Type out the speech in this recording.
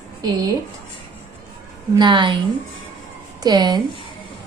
8, 9, 10.